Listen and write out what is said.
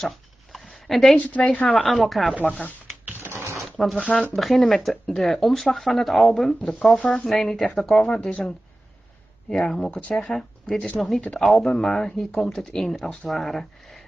Zo. En deze twee gaan we aan elkaar plakken. Want we gaan beginnen met de omslag van het album. De cover. Nee, niet echt de cover. Het is een, ja, hoe moet ik het zeggen? Dit is nog niet het album, maar hier komt het in als het ware.